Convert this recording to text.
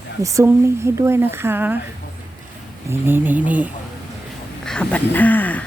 มีซุ้มนี่ให้ด้วยนะคะ นี่นี่นี่นี่ คาบาน่า